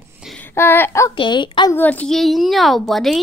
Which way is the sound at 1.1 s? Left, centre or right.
Left.